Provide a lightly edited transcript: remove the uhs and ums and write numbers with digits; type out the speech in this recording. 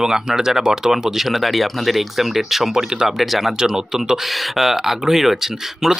এবং আপনারা যারা বর্তমান পজিশনে দাঁড়িয়ে আপনাদের এক্সাম ডেট সম্পর্কিত আপডেট জানার জন্য অত্যন্ত আগ্রহী রয়েছেন, মূলত।